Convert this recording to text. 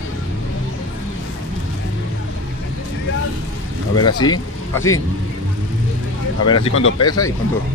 A ver, así, así. A ver, así cuánto pesa y cuánto.